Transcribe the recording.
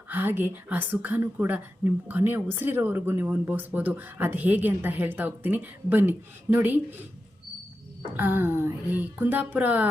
ಹಾಗೆ ಆ ಸುಖನೂ ಕೂಡ ನಿಮ್ಮ ಕೊನೆಯ ಉಸಿರಿರೋವರೆಗೂ ನೀವು ಅನುಭವಿಸ್ಬೋದು. ಅದು ಹೇಗೆ ಅಂತ ಹೇಳ್ತಾ ಹೋಗ್ತೀನಿ, ಬನ್ನಿ ನೋಡಿ. ಈ ಕುಂದಾಪುರ.